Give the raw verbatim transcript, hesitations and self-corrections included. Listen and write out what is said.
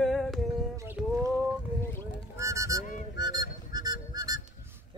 Balunge wena.